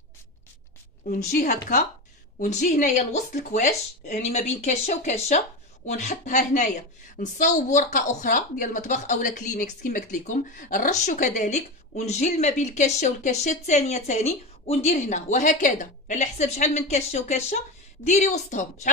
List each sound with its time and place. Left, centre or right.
1.0 s a woman's voice: left